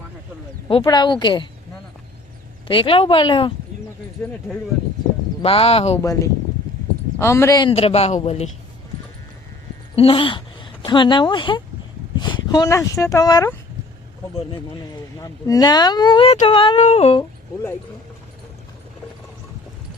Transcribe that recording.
ઉપડાવું કે તો એકલા ઉપાડ લેવો? બાહુબલી, અમરેન્દ્ર બાહુબલી. ના, તમારું નામ હે? શું નામ છે તમારું? ખબર નહીં મને એવું નામ. નામ હું હે તમારું? ભૂલાઈ ગયું.